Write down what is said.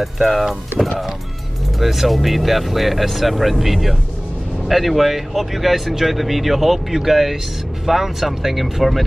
But this will be definitely a separate video. Anyway, hope you guys enjoyed the video. Hope you guys found something informative.